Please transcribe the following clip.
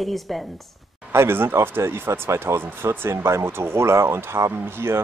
Mercedes-Benz. Hi, wir sind auf der IFA 2014 bei Motorola und haben hier